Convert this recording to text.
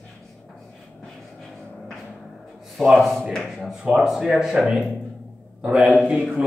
Swarts reaction. Swarts রিঅ্যাকশনে ধরো alkyl.